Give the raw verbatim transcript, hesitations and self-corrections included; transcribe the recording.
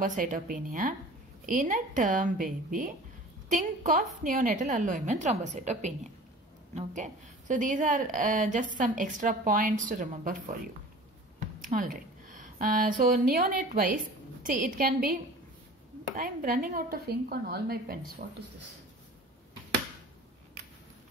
Thrombocytopenia in a term baby, think of neonatal alloimmune thrombocytopenia. Okay, so these are uh, just some extra points to remember for you. All right, uh, so neonate wise, see, it can be, I'm running out of ink on all my pens. What is this?